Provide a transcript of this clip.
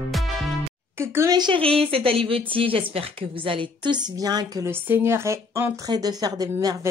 Coucou mes chéris, c'est Aliboti. J'espère que vous allez tous bien, que le Seigneur est en train de faire des merveilles.